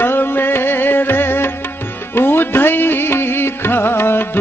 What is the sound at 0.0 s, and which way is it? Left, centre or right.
Music, left.